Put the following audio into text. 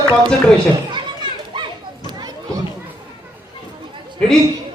Concentration. Ready?